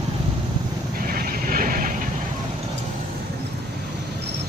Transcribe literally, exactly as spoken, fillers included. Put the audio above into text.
(no speech)